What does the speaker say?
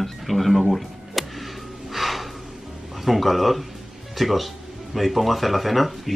Lo que se me ocurre. Hace un calor. Chicos, me dispongo a hacer la cena.